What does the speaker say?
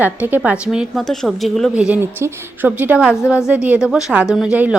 4 থেকে 5 মিনিট মতো সবজিগুলো ভেজে নিচ্ছি। সবজিটা ভাজতে ভাজতে দিয়ে দেবো স্বাদ অনুযায়ী।